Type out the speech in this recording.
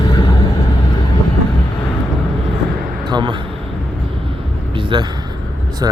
Tam bizdə.